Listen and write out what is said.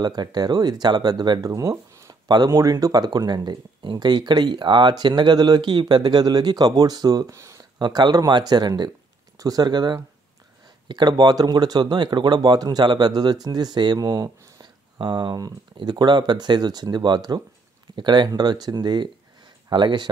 కట్టారు. ఇది చాలా పెద్ద బెడ్రూము, 13 x 11 అండి. ఇంకా ఇక్కడ ఆ చిన్న గదిలోకి ఈ పెద్ద గదిలోకి కబోర్డ్స్ కలర్ మార్చారండి, చూసారు కదా. ఇక్కడ బాత్రూమ్ కూడా చూద్దాం. ఇక్కడ కూడా బాత్రూమ్ చాలా పెద్దది వచ్చింది. సేమ్ ఇది కూడా పెద్ద సైజు వచ్చింది బాత్రూమ్. ఇక్కడ ఎంటర్ వచ్చింది. అలాగే.